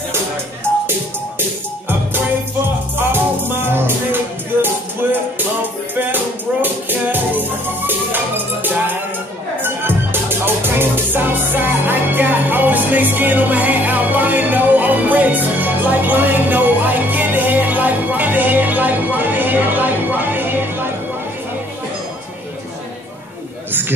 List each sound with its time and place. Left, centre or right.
3.0 s music: right